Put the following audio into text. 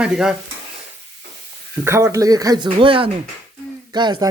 माहिती का, खावाटलं की खायचं होय. आणू काय असतं?